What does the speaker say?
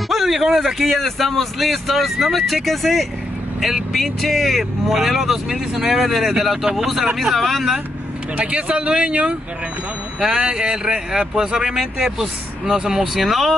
Bueno, viejones, aquí ya estamos listos. No me chéquense el pinche modelo 2019 del autobús de la misma banda. Aquí está el dueño. Pues obviamente pues nos emocionó.